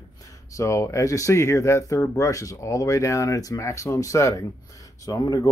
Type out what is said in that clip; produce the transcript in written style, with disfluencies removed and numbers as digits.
So as you see here, that third brush is all the way down at its maximum setting. So I'm going to go